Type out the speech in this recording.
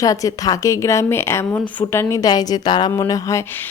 আছে থাকে গ্রামে এমন ফুটানি দেয় যে তারা মনে হয়।